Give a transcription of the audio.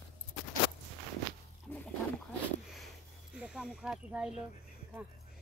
देखा मुखाती, देखा मुखाती भाई लोग, देखा।